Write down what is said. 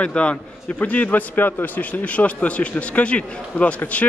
Майдан, і події 25 січня, і 6 січня. Скажіть, будь ласка, чи